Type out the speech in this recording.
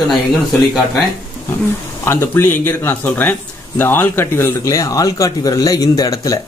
நான் எங்கன்னு சொல்லி காட்டுறேன். அந்த புள்ளி எங்க இருக்கு நான் சொல்றேன். இந்த ஆள்காட்டி விரல் இருக்கு இல்லையா, ஆள்காட்டி விரல்ல இந்த இடத்துல.